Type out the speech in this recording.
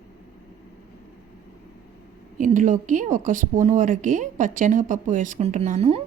ఇందులోకి ఒక స్పూన్ వరకు పచ్చెనగపప్పు వేసుకుంటున్నాను.